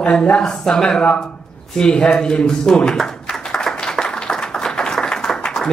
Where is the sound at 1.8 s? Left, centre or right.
Centre.